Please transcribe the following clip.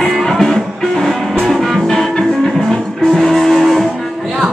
Yeah.